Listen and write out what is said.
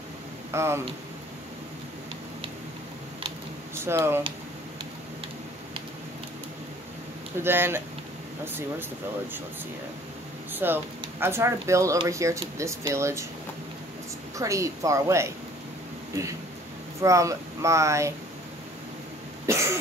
So then, let's see, where's the village? Let's see it. So, I'm trying to build over here to this village. It's pretty far away from my